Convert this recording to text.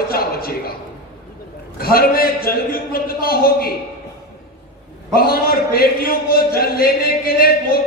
खर्चा बचेगा, घर में जल की उपलब्धता होगी। बहन और बेटियों को जल लेने के लिए दो।